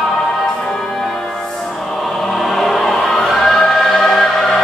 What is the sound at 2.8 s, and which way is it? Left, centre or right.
Choir, centre.